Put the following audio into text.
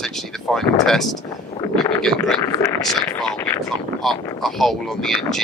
Essentially the final test. We've been getting great performance so far. We've come up a hole on the engine.